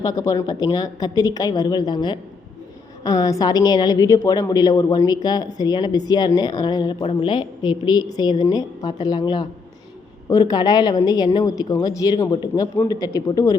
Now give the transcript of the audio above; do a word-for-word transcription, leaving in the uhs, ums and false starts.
பார்க்க போகிறோன்னு பார்த்தீங்கன்னா கத்திரிக்காய் வறுவல் தாங்க. சாரிங்க, என்னால் வீடியோ போட முடியல. ஒரு ஒன் வீக்காக சரியான பிஸியாக இருந்தேன், அதனால் என்னால் போட முடியல. இப்போ எப்படி செய்கிறதுன்னு பார்த்துடலாங்களா? ஒரு கடாயில் வந்து எண்ணெய் ஊற்றிக்கோங்க, ஜீரகம் போட்டுக்கோங்க, பூண்டு தட்டி போட்டு ஒரு.